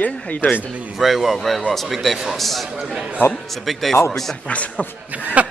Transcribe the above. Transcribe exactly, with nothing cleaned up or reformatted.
You? How you doing? Very well, very well. It's a big day for us. Pardon? It's a big day for us. oh, Big day for us.